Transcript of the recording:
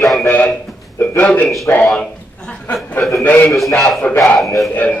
Young man, the building's gone, but the name is not forgotten. And